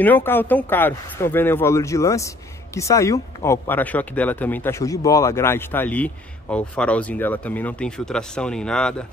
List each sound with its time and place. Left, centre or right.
0.0 s speech: centre